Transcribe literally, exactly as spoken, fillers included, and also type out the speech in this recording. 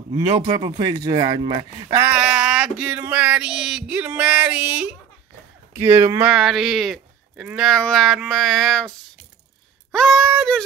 No Peppa Pigs allowed in my... Ah, get 'em out of here, get 'em out of here. Get 'em out of here. They're not allowed in my house. Ah, there's